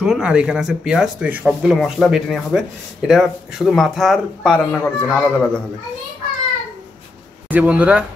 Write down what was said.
আর এখানে আছে পেঁয়াজ। তো এই সবগুলো মশলা বেটে নেওয়া হবে। এটা শুধু মাথার পা রান্না করার জন্য আলাদা আলাদা হবে। যে বন্ধুরা,